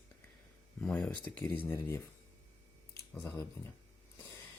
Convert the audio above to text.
Має ось такий різний рельєф заглиблення.